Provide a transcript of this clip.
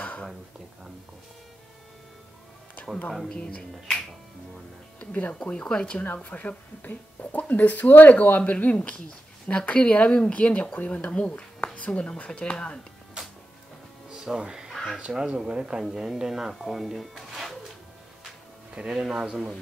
Kuba ufite Kami koko. Ko Kami Mba nkubwire. nyine ndashaka kumubona. Biragoye ko hari ikintu nagufasha pe, kuko si wowe rega wa mbere ubimbwiye, na Claire yarabimbwiye, njya kureba ndamubura, si ubwo namushakira ahandi. So nta kibazo, ubwo reka ngende, nta kundi. Kerere naza.